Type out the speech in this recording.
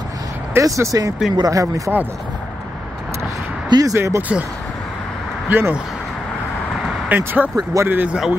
It's the same thing with our Heavenly Father. He is able to, you know, interpret what it is that we